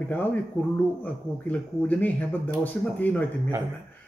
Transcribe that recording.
අපිට ආවේ කුරුළු කෝකිල කූජනේ හැම දවසෙම තියෙනවා ඉතින් මෙතන.